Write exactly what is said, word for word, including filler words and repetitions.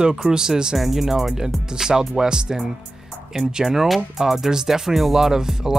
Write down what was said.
Cruces and you know and, and the Southwest and in general, uh, there's definitely a lot of a lot.